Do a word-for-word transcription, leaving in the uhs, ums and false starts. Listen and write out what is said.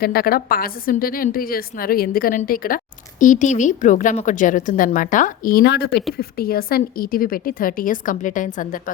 ఎందుకంటే అక్కడ పాసెస్ ఉంటేనే ఎంట్రీ చేస్తున్నారు. ఎందుకనంటే ఇక్కడ ఈటీవీ ప్రోగ్రామ్ ఒకటి జరుగుతుందన్నమాట. ఈనాడు పెట్టి fifty years and ETV పెట్టి thirty years complete అయిన సందర్భంగా.